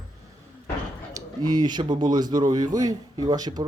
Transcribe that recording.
І щоб були здорові ви і ваші.